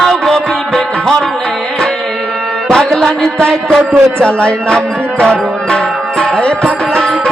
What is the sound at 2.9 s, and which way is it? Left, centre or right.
Music, centre.